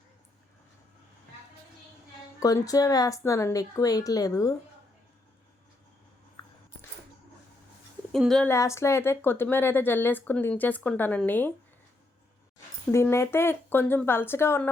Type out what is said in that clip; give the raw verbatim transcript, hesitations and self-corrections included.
కొంచెం వేస్తున్నానండి, ఎక్కువ వేయట్లేదు. ఇందులో లాస్ట్లో అయితే కొత్తిమీర అయితే జల్లేసుకుని దించేసుకుంటానండి. దీన్ని అయితే కొంచెం పలచగా ఉన్న.